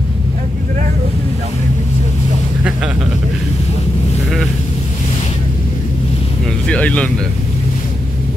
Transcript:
Ek moet reg op in die dam die windshield staan. Dis die eilande.